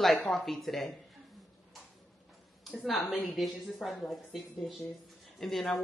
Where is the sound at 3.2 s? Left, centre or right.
Centre.